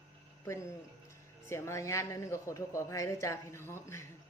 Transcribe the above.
เพิ่นเสียมารยาทหน่อยหนึ่งก็ขอโทษขออภัยด้วยจ้าพี่น้อง